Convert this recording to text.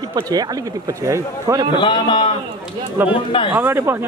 पछि है, अलिकति पछि है, थोरै पछि। लामा ल, अगाडि बस्ने।